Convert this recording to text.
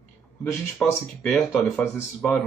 Quando a gente passa aqui perto, olha, faz esses barulhos.